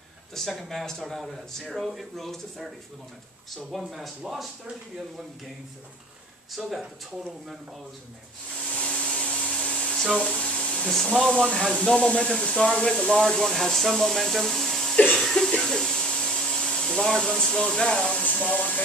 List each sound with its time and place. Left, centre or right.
0.3 s a man's voice: centre
6.5 s a man's voice: centre
8.6 s vacuum cleaner: centre
10.1 s a sound: centre
10.9 s a man's voice: centre
15.3 s speech: centre
18.2 s speech: left